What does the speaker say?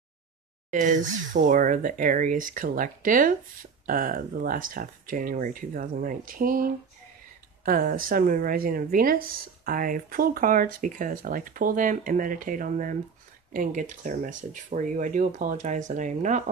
Is for the Aries Collective, the last half of January 2019. Sun, Moon, Rising, and Venus. I've pulled cards because I like to pull them and meditate on them and get the clear message for you. I do apologize that I am not